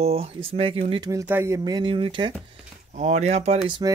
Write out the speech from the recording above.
तो इसमें एक यूनिट मिलता है, ये मेन यूनिट है। और यहाँ पर इसमें।